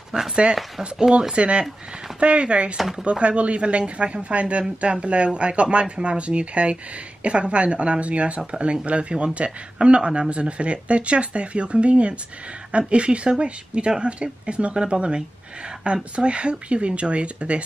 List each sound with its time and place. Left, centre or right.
0.1 s speech: right
1.3 s speech: right